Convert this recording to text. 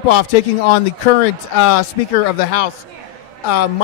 Taking on the current Speaker of the House,